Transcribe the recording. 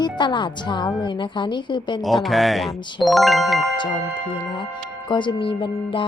ที่ตลาดเช้าเลยนะคะ นี่คือเป็นตลาดยามเช้าของหาดจอมเทียนนะคะ ก็จะมีบรรดา